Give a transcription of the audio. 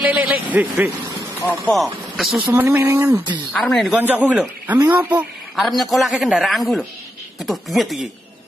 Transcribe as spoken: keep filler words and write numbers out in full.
Lek lek lek. He, he. Apa? Kesusu meneh nang ngendi? Arep ning kancaku iki lho. Ame ngopo? Arep nyekolahke kendaraanku lho. Butuh duit iki.